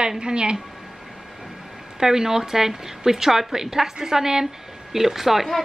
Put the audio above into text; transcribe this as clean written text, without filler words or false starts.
Can you? Very naughty. We've tried putting plasters on him. He looks like